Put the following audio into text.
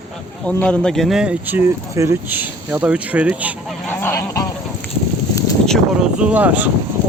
Onların da gene 2 ferik ya da 3 ferik, 2 horozu var.